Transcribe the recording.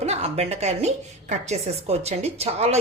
ఆ బెండకాయల్ని కట్ చేసేసుకోవచ్చండి. చాలా